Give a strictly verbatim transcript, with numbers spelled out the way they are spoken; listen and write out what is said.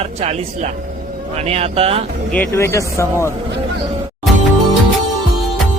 चाळीसला आणि आता गेटवेच्या समोर.